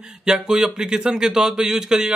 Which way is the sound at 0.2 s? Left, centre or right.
Centre.